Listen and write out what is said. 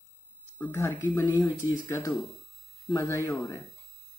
और घर की बनी हुई चीज़ का तो मज़ा ही और है।